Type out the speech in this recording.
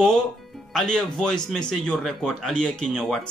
Or ali ye voice message o record, ali ye ke n ɲe WhatsApp.